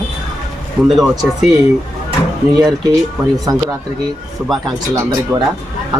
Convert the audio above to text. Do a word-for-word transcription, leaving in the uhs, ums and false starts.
ముందుగా వచ్చేసి న్యూ ఇయర్కి మరియు సంక్రాంతికి శుభాకాంక్షలు అందరికి కూడా.